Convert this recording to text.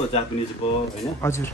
Japanese भयो होइन। हजुर।